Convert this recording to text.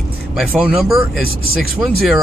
My phone number is 610.